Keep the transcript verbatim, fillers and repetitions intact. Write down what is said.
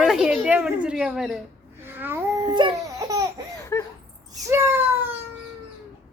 எட்டியே பிடிச்சிருக்கா பாரு.